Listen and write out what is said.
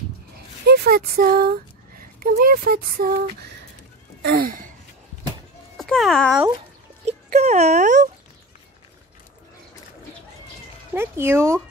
Hey, Fatso. Come here, Fatso. Ikaw? Ikaw? Not you.